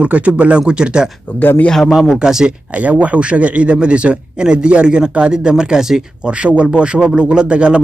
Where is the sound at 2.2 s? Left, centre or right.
Centre.